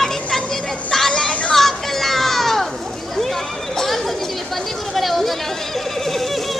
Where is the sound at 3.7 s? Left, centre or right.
Centre.